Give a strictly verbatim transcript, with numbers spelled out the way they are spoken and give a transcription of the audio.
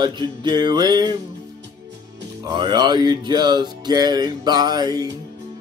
What you doing? Or are you just getting by?